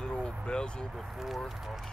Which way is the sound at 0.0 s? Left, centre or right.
Centre.